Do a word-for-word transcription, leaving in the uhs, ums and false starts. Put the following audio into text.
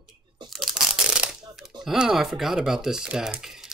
Oh, I forgot about this stack.